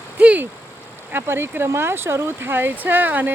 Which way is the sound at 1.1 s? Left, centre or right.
Right.